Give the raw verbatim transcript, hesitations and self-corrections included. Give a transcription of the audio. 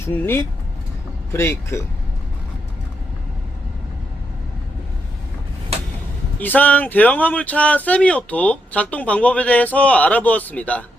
중립, 브레이크. 이상 대형 화물차 세미오토 작동 방법에 대해서 알아보았습니다.